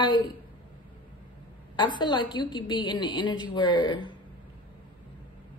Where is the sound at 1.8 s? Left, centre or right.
Centre.